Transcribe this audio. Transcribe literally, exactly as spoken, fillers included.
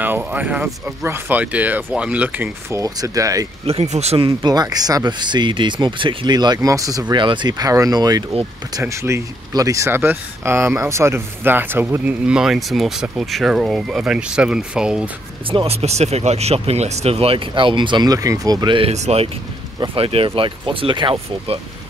Now, I have a rough idea of what I'm looking for today. Looking for some Black Sabbath C Ds, more particularly like Masters of Reality, Paranoid, or potentially Bloody Sabbath. Um, outside of that, I wouldn't mind some more Sepultura or Avenged Sevenfold. It's not a specific like shopping list of like albums I'm looking for, but it is like rough idea of like what to look out for. But